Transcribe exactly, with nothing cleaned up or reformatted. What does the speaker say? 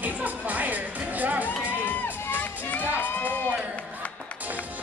Kate's on fire. Good job, Kate. She's got four.